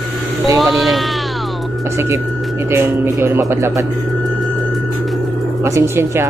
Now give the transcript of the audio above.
Ito yung kanina. Masikip. Ito yung medyo lumapad-lapad. Masinsyin siya.